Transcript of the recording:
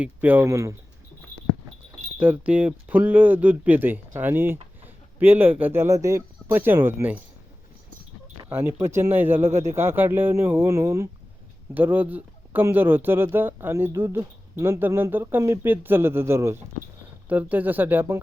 प्यावं म्हणून, तर ते फुल दूध पिते आणि पेलं का त्याला ते पचन होत नाही. आणि पचन नाही झालं का ते काकाडल्याने होऊन होऊन दररोज कमजोर होत चालतं आणि दूध नंतर नंतर कमी पेत चालतं दररोज. तर त्याच्यासाठी आपण.